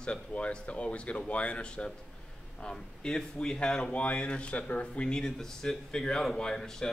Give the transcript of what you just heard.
Concept-wise, to always get a y-intercept. If we had a y-intercept, or if we needed to figure out a y-intercept,